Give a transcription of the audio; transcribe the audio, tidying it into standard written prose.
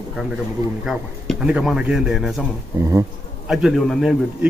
Kana kamũthũkũmi kakwa. Na nĩ kamwana keendee nesa mũno. Actually, ona neew'a ĩ